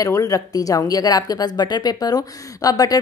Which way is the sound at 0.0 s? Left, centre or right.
Left.